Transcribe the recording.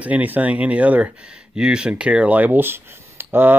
Anything, any other use and care labels.